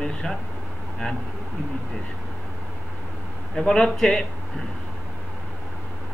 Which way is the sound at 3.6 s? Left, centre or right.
Centre.